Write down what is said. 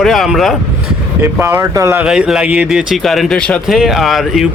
আমরা এই পাওয়ারটা লাগিয়ে দিয়েছি কারেন্টের সাথে, আর।